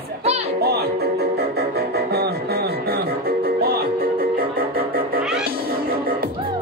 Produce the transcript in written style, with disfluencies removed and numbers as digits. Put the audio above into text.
Vai! Ó. Ó.